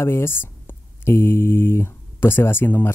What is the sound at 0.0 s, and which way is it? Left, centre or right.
Speech, left.